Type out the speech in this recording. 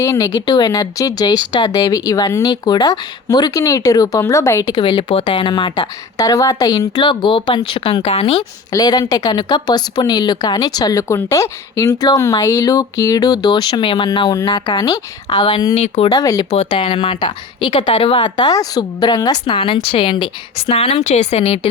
Negative energy, Jyeshtha Devi ఇవన్నీ కూడా మురికి నీటి రూపంలో బయటికి వెళ్ళిపోతాయన్నమాట. తర్వాత ఇంట్లో గోపంచకం కానీ లేదంటే కనుక పసుపు నీళ్లు కానీ చల్లుకుంటే ఇంట్లో మైలు, కీడు, దోషం ఏమన్నా ఉన్నా కానీ అవన్నీ కూడా వెళ్ళిపోతాయన్నమాట. ఇక తర్వాత శుభ్రంగా స్నానం చేయండి. స్నానం చేసే నీటి